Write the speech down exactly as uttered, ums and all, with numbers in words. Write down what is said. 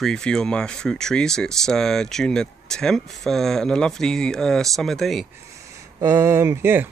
Preview of my fruit trees. It's uh, June the tenth uh, and a lovely uh, summer day. Um, yeah.